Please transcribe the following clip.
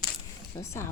สาว